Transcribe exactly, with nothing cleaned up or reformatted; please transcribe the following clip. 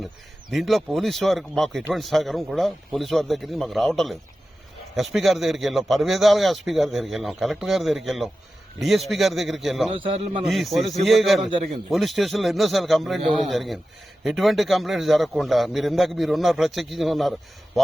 దీంట్లో పోలీసు వారికి మాకు ఎటువంటి సహకారం కూడా పోలీసు వారి దగ్గర నుంచి మాకు రావటం లేదు. ఎస్పీ గారి దగ్గరికి వెళ్ళాం, పలు విధాలుగా ఎస్పీ గారి దగ్గరికి వెళ్ళాం, కలెక్టర్ గారి దగ్గరికి వెళ్ళాం, డిఎస్పీ గారి దగ్గరికి వెళ్ళాం, ఎన్నోసార్లు మనం ఈ సిఐ పోలీసు report గారు ఇవ్వడం జరిగింది. పోలీస్ స్టేషన్లో ఎన్నోసార్లు కంప్లైంట్ ఇవ్వడం జరిగింది. ఎటువంటి కంప్లైంట్ జరగకుండా మీరు ఇందాక మీరు ఉన్నారు, ప్రత్యేకించి ఉన్నారు.